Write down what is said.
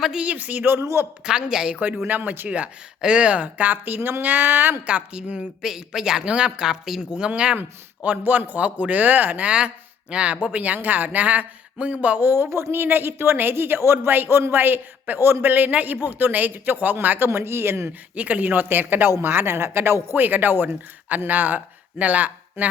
วันที่ 24 โดนรวบครั้งใหญ่ คอยดูนะ มาเชื่อ กราบตีนงามๆ กราบตีนประหยัดงามๆ กราบตีนกูงามๆ อ้อนวอนขอกูเด้อนะ บ่เป็นหยังค่ะนะฮะ มึงบอก โอ้ พวกนี้นะ อีตัวไหนที่จะโอนไว โอนไว ไปโอนไปเลยนะ อีพวกตัวไหน เจ้าของหมาก็เหมือนอีกะลีนอแตดกระเดาหมานั่นแหละ กระเดาคุ้ย กระเดาอันนั่นละนะ